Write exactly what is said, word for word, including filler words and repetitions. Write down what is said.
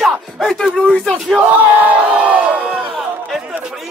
¡Esto es improvisación! ¡Esto es